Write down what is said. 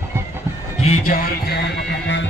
जी, चार खिलाड़ी मुकम्मल।